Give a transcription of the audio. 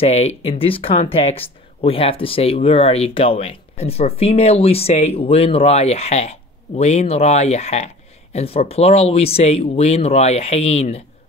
Say in this context, we have to say, where are you going? And for female, we say, وين رايحة؟ وين رايحة؟ And for plural, we say, وين رايحين؟